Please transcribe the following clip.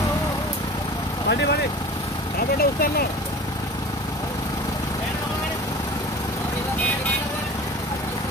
බඩේ බඩේ. තව පොඩ්ඩක් උස්සන්න.